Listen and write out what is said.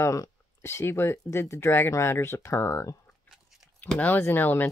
She did the Dragon Riders of Pern. When I was in elementary